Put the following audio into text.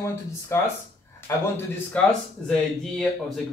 I want to discuss the idea of the